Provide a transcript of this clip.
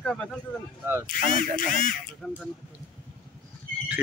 का वेतन। खाना देना है।